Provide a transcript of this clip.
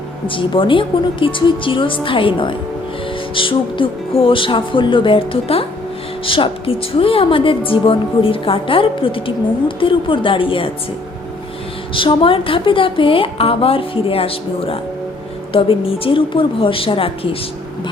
জীবনে কোনো কিছুই চিরস্থায়ী নয়। সুখ দুঃখ, সাফল্য ব্যর্থতা সব কিছুই আমাদের জীবন ঘড়ির কাঁটার প্রতিটি মুহূর্তের উপর দাঁড়িয়ে আছে। সময়ের ধাপে ধাপে আবার ফিরে আসবে ওরা। তবে নিজের উপর ভরসা রাখিস।